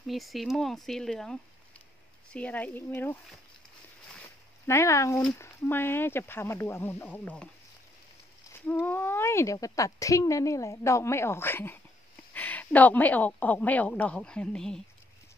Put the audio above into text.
มีสีม่วงสีเหลือง สีอะไรอีกไม่รู้ ไหนล่ะองุ่นแม่จะพามาดูองุ่นออกดอก โอ้ยเดี๋ยวก็ตัดทิ้งนะนี่แหละ ดอกไม่ออก ดอกไม่ออกออกไม่ออกดอกนี่